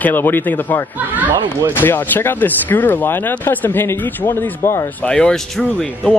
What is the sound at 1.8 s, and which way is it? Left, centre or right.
Speech, left.